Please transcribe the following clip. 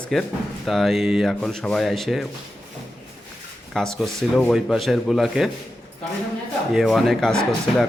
আজকের, তাই এখন সবাই এসে কাজ করছিল। ওই পাশের বুলাকে A1-এ কাজ করছিল।